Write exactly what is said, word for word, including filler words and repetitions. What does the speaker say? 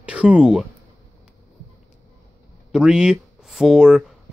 Two, three, four,